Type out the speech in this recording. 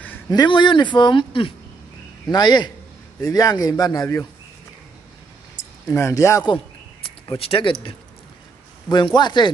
Ndi mu uniform, naye ebyange mba nabyo nga ndyako, okitegedde? Bwe nkwata.